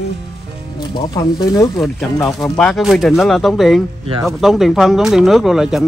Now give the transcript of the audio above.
Bỏ phân tưới nước rồi chặn đọt, rồi ba cái quy trình đó là tốn tiền. Tốn tiền phân, tốn tiền nước rồi lại chặn.